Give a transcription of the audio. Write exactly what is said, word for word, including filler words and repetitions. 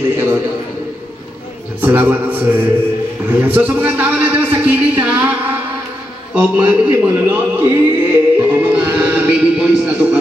Salamat, sir. Ayan. So sa mga tao na dala sa kilid ha, o mga hindi, mga lalaki. O mga baby boys na to.